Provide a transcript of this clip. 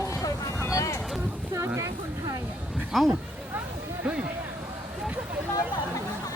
เสื้อแจ้งคนไทยอ่ะ เอ้า เฮ้ย